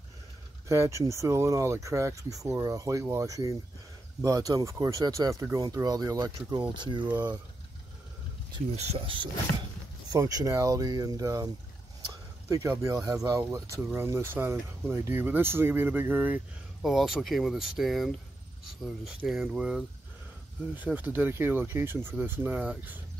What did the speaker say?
Patch and fill in all the cracks before whitewashing. But of course, that's after going through all the electrical to assess functionality, and I think I'll be able to have outlet to run this on when I do. But this isn't gonna be in a big hurry. Oh, also came with a stand, so there's a stand with. I just have to dedicate a location for this next.